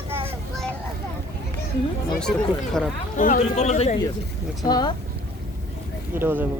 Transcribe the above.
অবস্থা খুব খারাপ। দেখছেন? এটাও যাবো।